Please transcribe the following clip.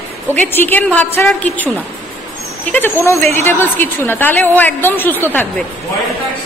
ওকে chicken ভাত ছাড়া আর কিচ্ছু না, ঠিক আছে? কোনো ভেজিটেবলস কিচ্ছু না, তাহলে ও একদম সুস্থ থাকবে।